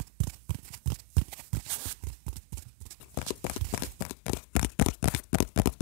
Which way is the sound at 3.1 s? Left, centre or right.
Left.